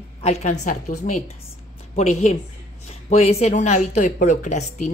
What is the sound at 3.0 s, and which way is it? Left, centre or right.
Speech, left.